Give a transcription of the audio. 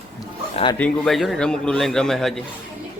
આ ઢીંગુભાઈ જો ને રમકડું લઈને રમે હજી.